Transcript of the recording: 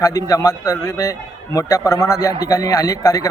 खादिम जमाततर्फे मोठ्या प्रमाणात या ठिकाणी अनेक कार्यक्रम.